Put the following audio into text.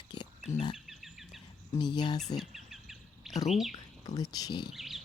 На м'язи рук, плечей.